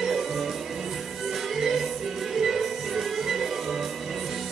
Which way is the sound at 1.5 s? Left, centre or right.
Centre.